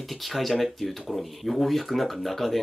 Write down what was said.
適解じゃねっていうところに、ようやくなんか長年。